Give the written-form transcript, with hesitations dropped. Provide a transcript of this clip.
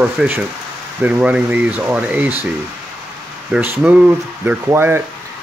Efficient than running these on AC. They're smooth, they're quiet.